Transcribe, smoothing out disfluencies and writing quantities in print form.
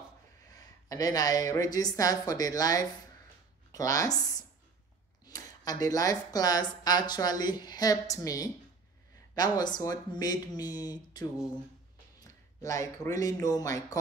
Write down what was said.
And then I registered for the live class, and the live class actually helped me. That was what made me to like really know my.